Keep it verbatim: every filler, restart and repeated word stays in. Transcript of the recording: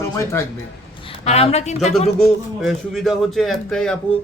সময় থাকবে। আর আমরা কিন্তু এখন- যতটুকু এ, সুবিধা হচ্ছে একটাই আপু।